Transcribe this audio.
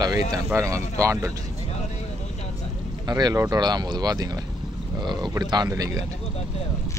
Wait தான் பாருங்க, வந்து தாண்டுட்டு நிறைய லோட்டோட தான் போகுது. பார்த்தீங்களே இப்படி தாண்டி நிற்குது.